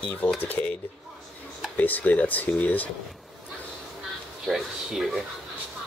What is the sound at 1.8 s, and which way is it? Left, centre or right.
Speech, left.